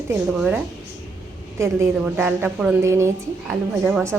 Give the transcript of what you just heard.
তেল দেবো, এবারে তেল দিয়ে দেবো। ডালটা ফোড়ন দিয়ে নিয়েছি, আলু ভাজা বসাবো।